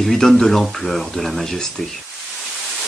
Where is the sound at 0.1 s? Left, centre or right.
Centre.